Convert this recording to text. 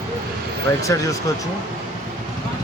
Right side చూసుకోవచ్చు.